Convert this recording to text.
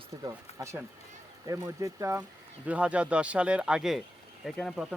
অবস্থিত। আসেন, এই মসজিদটা 2010 সালের আগে এখানে প্রথম।